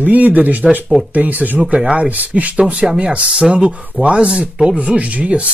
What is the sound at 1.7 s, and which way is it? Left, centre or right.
Speech, right.